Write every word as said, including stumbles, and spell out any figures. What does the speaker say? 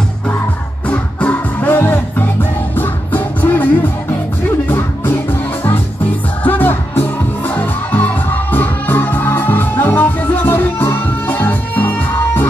Mbele, chini, chini. Twende. Na unaongezea maringo.